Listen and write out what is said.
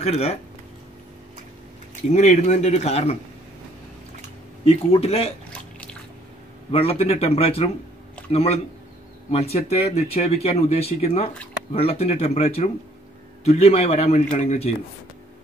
മറക്കരുത്. ഇങ്ങനെ ഇടുന്നതിന്റെ ഒരു കാരണം ഈ കൂട്ടിലെ വെള്ളത്തിന്റെ ടെമ്പറേച്ചറും നമ്മൾ മത്സ്യത്തെ നിക്ഷേപിക്കാൻ ഉദ്ദേശിക്കുന്ന വെള്ളത്തിന്റെ ടെമ്പറേച്ചറും തുല്യമായി വരാൻ വേണ്ടിയിട്ടാണ് ഇങ്ങനെ ചെയ്യുന്നത്.